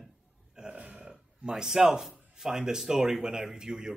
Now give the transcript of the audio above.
myself find the story when I review your